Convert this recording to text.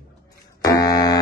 (no speech)